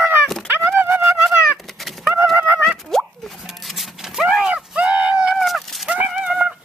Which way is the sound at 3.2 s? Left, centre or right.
Centre.